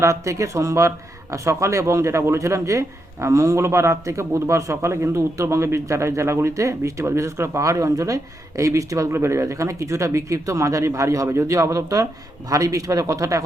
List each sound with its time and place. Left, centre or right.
0.0 s speech: right
9.1 s a man's voice: right